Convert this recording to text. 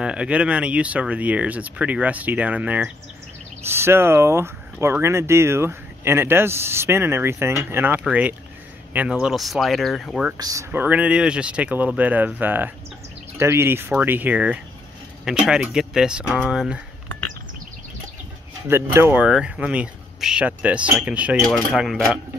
A good amount of use over the years. It's pretty rusty down in there. So what we're gonna do, and it does spin and everything and operate, and the little slider works. What we're gonna do is just take a little bit of WD-40 here and try to get this on the door. Let me shut this so I can show you what I'm talking about.